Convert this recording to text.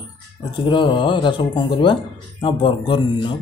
ଏତିକିର ଏରା ସବୁ କ'ଣ କରିବା ନା ବର୍ଗ ନିର୍ଣ୍ଣୟ।